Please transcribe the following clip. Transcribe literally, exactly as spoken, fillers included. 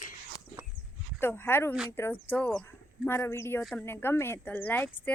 તો સારું મિત્રો, જો મારો વિડીયો તમને ગમે તો લાઈક, શેર.